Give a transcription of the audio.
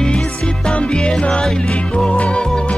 Y si también hay licor.